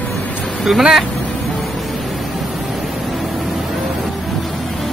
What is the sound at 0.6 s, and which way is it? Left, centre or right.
Speech, centre.